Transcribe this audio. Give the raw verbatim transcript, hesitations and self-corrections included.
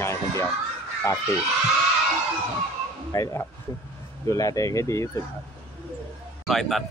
งานคนเดียวปากติ ไปแล้ว ดูแลตัวเองให้ดีที่สุดครับ คอยตัด